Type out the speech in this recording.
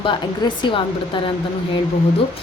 Aggressive ಆಗಿಬಿಡ್ತಾರೆ ಅಂತಲೂ ಹೇಳಬಹುದು.